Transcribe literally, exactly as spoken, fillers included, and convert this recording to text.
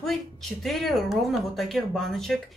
четыре ровно вот таких баночек.